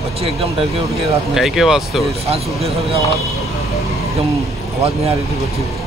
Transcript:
बच्चे एकदम डर के उठ गए रात में। कई के वास्ते उठे? सांस उठ गए सर का आवाज, एकदम आवाज़ नहीं आ रही थी बच्चे की।